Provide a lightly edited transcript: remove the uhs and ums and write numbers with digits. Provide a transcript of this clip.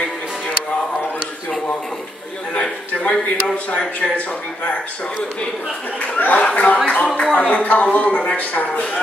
Make me feel, always feel welcome. And there might be an outside chance I'll be back, so I will come along the next time.